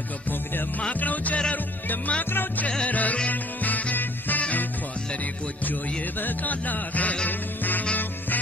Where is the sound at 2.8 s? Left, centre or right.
Left.